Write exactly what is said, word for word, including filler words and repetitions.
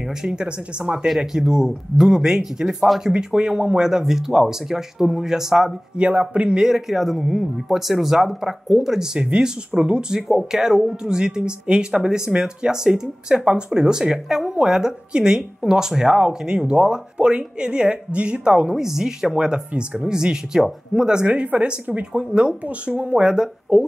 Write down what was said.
Eu achei interessante essa matéria aqui do, do Nubank, que ele fala que o Bitcoin é uma moeda virtual. Isso aqui eu acho que todo mundo já sabe, e ela é a primeira criada no mundo e pode ser usado para compra de serviços, produtos e qualquer outros itens em estabelecimento que aceitem ser pagos por ele. Ou seja, é uma moeda que nem o nosso real, que nem o dólar, porém ele é digital. Não existe a moeda física, não existe. Aqui, ó. Uma das grandes diferenças é que o Bitcoin não possui uma moeda ou